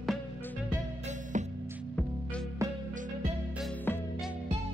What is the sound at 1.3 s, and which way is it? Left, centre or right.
Music, right.